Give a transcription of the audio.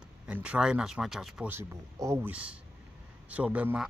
And trying as much as possible always sɛ ɔbɛma.